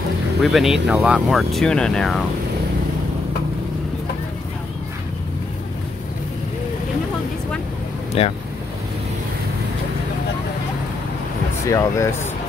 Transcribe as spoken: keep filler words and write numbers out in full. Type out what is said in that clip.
We've been eating a lot more tuna now. Can you hold this one? Yeah. You can see all this.